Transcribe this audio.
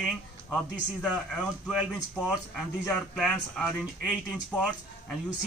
Of this is the around 12-inch pots, and these are plants are in 8-inch pots, and you see.